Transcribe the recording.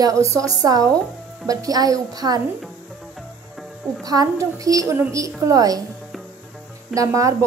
Ïa u sohsaw bad phi ai u phan, u phan jong phi un ym ih kloi. Namar ba